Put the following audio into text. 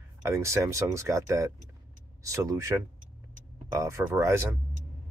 I think Samsung's got that solution for Verizon.